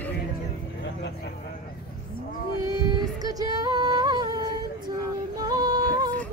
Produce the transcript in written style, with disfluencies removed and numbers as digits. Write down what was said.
Is go dtéann tú.